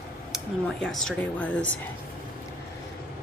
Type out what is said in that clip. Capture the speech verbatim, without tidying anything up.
And what yesterday was.